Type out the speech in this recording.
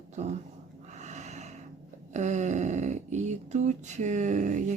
То. І йдуть.